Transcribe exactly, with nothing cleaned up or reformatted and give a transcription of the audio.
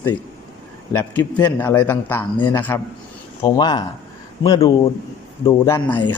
ติก แลบกิฟเพนอะไรต่างๆนี่นะครับ ผมว่าเมื่อดูดูด้านใน